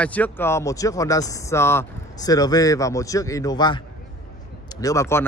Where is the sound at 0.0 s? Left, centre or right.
Centre.